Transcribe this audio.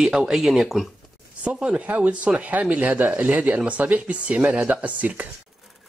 أو أيا يكن. سوف نحاول صنع حامل لهذه المصابيح باستعمال هذا السلك.